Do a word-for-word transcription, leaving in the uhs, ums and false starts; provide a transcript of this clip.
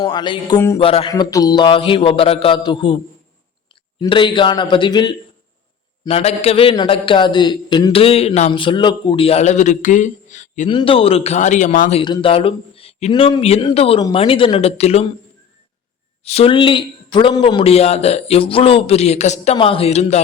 அலைக்கும் வரஹ்மத்துல்லாஹி வபரகாத்துஹு. இன்றைக்கான பதிவில் நடக்கவே நடக்காது என்று நாம் சொல்லக்கூடிய அளவிற்கு எந்த ஒரு காரியமாக இருந்தாலும், இன்னும் எந்த ஒரு மனிதனிடத்திலும் சொல்லி புலம்ப முடியாத எவ்வளவு பெரிய கஷ்டமாக இருந்தாலும்.